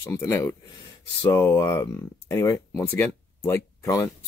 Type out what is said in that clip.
Something out. So anyway, once again, like, comment,